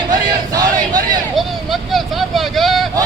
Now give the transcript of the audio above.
பொது மக்கள் சார்பாக.